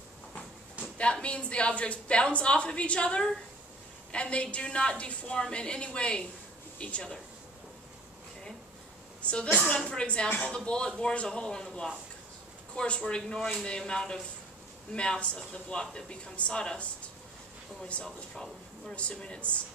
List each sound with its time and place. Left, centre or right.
0.9 s a woman's voice: left
9.2 s a woman's voice: left
18.0 s speech: centre
18.9 s a woman's voice: left